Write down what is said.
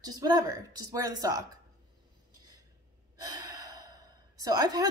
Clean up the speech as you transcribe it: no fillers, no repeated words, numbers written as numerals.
Just whatever. Just wear the sock. So I've had